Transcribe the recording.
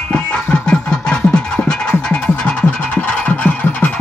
(no speech)